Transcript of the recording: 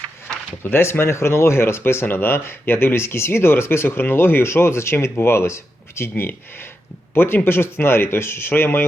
Тобто десь в мене хронологія розписана, да? Я дивлюсь якісь відео, розписую хронологію, що за чим відбувалося в ті дні. Потім пишу сценарій, тобто, що я маю.